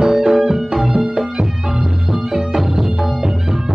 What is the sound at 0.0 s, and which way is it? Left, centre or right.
Music, centre.